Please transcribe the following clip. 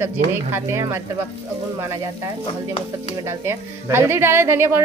सब्जी नहीं खाते हैं, हमारी तरफ अगुन माना जाता है, तो हल्दी हम सब्जी में डालते हैं। हल्दी डाले, धनिया पाउडर।